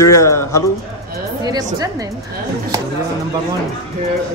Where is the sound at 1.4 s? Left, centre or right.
Centre.